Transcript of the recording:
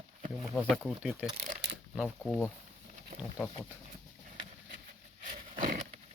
Його можна закрутити навколо. Отак от.